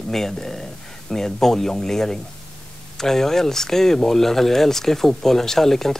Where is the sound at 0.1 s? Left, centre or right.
Centre.